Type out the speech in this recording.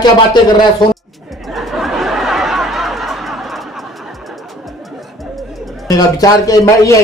क्या बातें कर रहा है सोने का विचार क्या मैं ये।